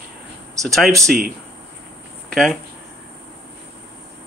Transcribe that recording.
It's a Type C, okay?